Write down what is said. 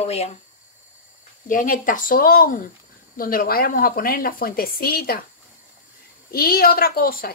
Vean. Ya en el tazón, donde lo vayamos a poner en la fuentecita. Y otra cosa.